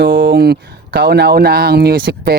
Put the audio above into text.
Yung kauna-unahang music fest.